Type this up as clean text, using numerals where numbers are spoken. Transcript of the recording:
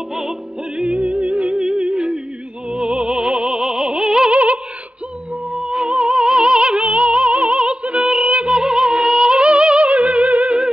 Повторила. Пламя сверкает.